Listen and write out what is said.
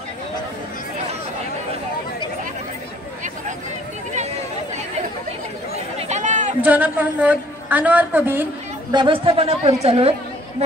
জনাব মোহাম্মদ আনোয়ার কবির, ব্যবস্থাপনা পরিচালক।